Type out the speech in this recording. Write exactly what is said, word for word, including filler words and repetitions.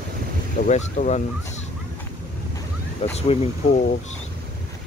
The restaurants, the swimming pools.